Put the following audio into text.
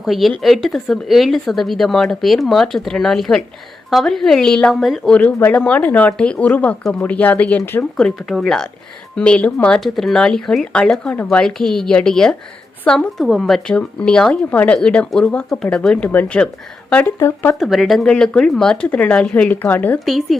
தொகையில் 8.7% பேர் மாற்றுத்திறனாளிகள். அவர்கள் இல்லாமல் ஒரு வளமான நாட்டை உருவாக்க முடியாது என்றும் குறிப்பிட்டுள்ளார். மேலும் மாற்றுத்திறனாளிகள் அழகான வாழ்க்கையை அடைய சமத்துவம் மற்றும் நியாயமான இடம் உருவாக்கப்பட வேண்டும் என்றும் அடுத்த 10 வருடங்களுக்குள் மாற்றுத்திறனாளிகளுக்கான தேசிய